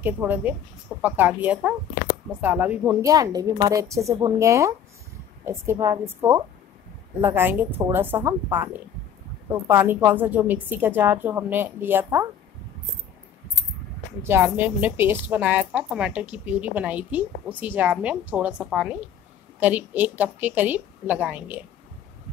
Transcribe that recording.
के थोड़ा देर इसको पका दिया था। मसाला भी भुन गया, अंडे भी हमारे अच्छे से भुन गए हैं। इसके बाद इसको लगाएंगे थोड़ा सा हम पानी। तो पानी कौन सा, जो मिक्सी का जार जो हमने लिया था, जार में हमने पेस्ट बनाया था, टमाटर की प्यूरी बनाई थी, उसी जार में हम थोड़ा सा पानी करीब 1 कप के करीब लगाएंगे।